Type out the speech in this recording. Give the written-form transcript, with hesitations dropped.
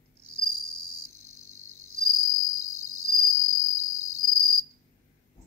(no speech)